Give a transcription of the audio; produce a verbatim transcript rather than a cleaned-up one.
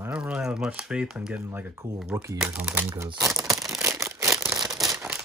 I don't really have much faith in getting like a cool rookie or something because